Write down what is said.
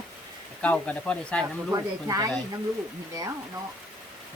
แต่เก่าก็ได้พอได้ใช้น้ำลูก พอได้ใช้ เพิ่นก็ได้ น้ำลูกนี่แล้วเนาะ.